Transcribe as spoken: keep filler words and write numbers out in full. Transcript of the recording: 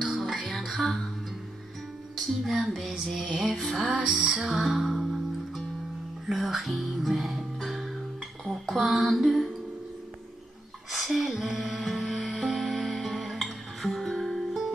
Viendra qui d'un baiser effacera le rimel au coin de ses lèvres.